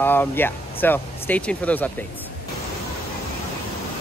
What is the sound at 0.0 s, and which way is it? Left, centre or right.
Speech, centre.